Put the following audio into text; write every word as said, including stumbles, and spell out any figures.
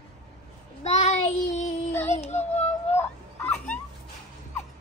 Bye.